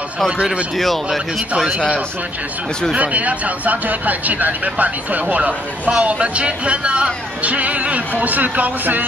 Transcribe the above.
How great of a deal that his place has. It's really funny. 等一下厂商就会开始进来里面办理退货了。好，我们今天呢，七力服饰公司。